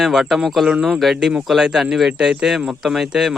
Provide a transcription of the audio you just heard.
వట్ట మొక్కలును గడ్డి మొక్కలు అయితే అన్ని పెట్టి అయితే మొత్తం అయితే.